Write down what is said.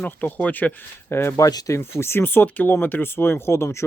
Хто хоче бачити інфу. 700 км своїм ходом.